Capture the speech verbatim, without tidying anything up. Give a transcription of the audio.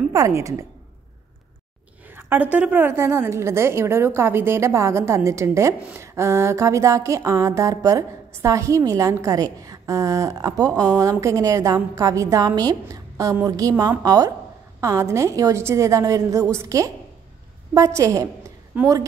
പറഞ്ഞിട്ടുണ്ട്. അടുത്തൊരു പ്രവർത്തനം തന്നിട്ടുള്ളത്, ഇവിടെ ഒരു കവിതയുടെ ഭാഗം തന്നിട്ടുണ്ട്. കവിതാക്ക് ആധാർ പർ സഹി മിലാൻ കരെ. അപ്പോൾ നമുക്കെങ്ങനെ എഴുതാം? കവിതാമേ മുർഗി മാം our, ആ അതിന് യോജിച്ചത് ഏതാണ് വരുന്നത്? ഉസ്കെ ബച്ചേ ഹെ. മുർഗി.